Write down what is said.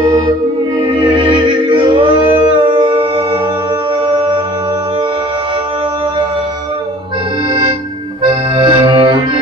Mi, do.